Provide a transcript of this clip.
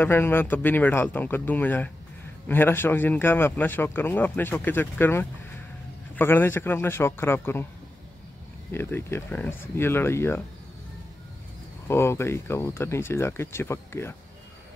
Friend मैं तब भी नहीं बैठालता हूँ, कद्दू में जाए। मेरा शौक जिनका है, मैं अपना शौक करूँगा, अपने शौक के चक्कर में पकड़ने के चक्कर में अपना शौक ख़राब करूँ। ये देखिए फ्रेंड्स, ये लड़ैया हो गई, कबूतर नीचे जाके चिपक गया।